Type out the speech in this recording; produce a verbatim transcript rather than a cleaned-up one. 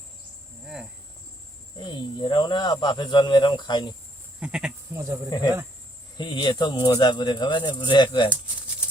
হ্যাঁ। এই এরাও না বাপের জন্মে এরকম খায়নি। মজা করে খাবে না। এ তো মজা করে খাবে না পুরো একবার।